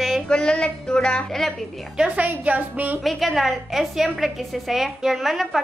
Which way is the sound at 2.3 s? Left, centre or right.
Right.